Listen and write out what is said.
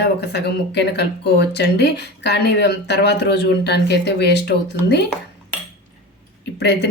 ఒక సగం ముక్కైనా కలుపుకోవచ్చండి, కానీ తర్వాత రోజు ఉండటానికి అయితే వేస్ట్ అవుతుంది. ఇప్పుడైతే.